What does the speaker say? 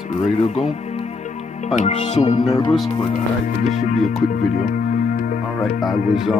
Ready to go. I'm so nervous, but all right, this should be a quick video. All right, I was